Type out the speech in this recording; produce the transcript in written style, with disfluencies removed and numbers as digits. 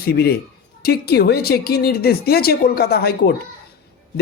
শিবিরে। ঠিক কি হয়েছে, কি নির্দেশ দিয়েছে কলকাতা হাইকোর্ট?